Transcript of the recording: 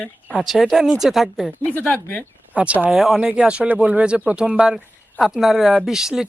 আচ্ছা, এটা নিচে থাকবে। নিচে থাকবে। আচ্ছা, অনেকে আসলে বলবে যে প্রথমবার আপনার 20 লিটার।